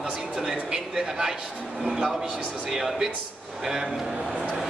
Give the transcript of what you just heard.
Das Internetende erreicht. Nun glaube ich, ist das eher ein Witz.